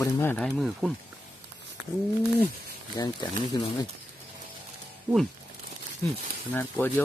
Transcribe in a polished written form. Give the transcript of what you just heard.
บ่ได้มาหลายมื้อพุ่น อู้ ย่างจังนี่พี่น้องเอ้ย พุ่น ขนาดกอเดียว